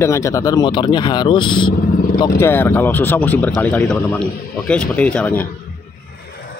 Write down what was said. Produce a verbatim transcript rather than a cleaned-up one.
Dengan catatan motornya harus tokcer. Kalau susah mesti berkali-kali teman-teman. Oke, seperti ini caranya.